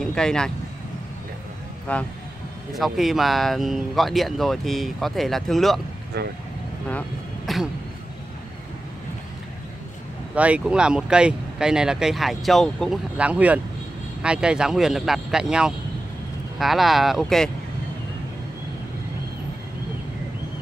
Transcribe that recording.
Những cây này. Vâng. Thì sau khi mà gọi điện rồi thì có thể là thương lượng. Rồi. Đó. Đây cũng là một cây, cây này là cây Hải Châu cũng dáng huyền. Hai cây dáng huyền được đặt cạnh nhau, khá là ok.